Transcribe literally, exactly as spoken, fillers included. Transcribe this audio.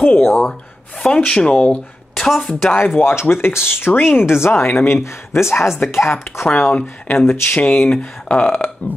Core, functional, tough dive watch with extreme design. I mean, this has the capped crown and the chain uh,